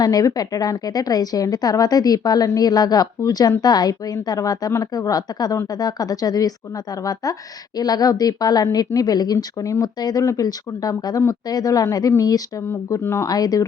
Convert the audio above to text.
అనేవి పెట్టడానికైతే ట్రై చేయండి. తర్వాత దీపాలన్నీ ఇలాగా పూజ అంతా అయిపోయిన తర్వాత మనకు వ్రత కథ ఉంటుంది. ఆ కథ చదివేసుకున్న తర్వాత ఇలాగ దీపాలన్నిటిని వెలిగించుకొని ముత్తైదులను పిలుచుకుంటాం కదా. ముత్తైదులు అనేది మీ ఇష్టం, ముగ్గురునో ఐదుగురు.